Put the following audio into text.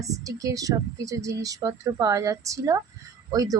প্লাস্টিকের সব কিছু জিনিসপত্র পাওয়া যাচ্ছিল ওই।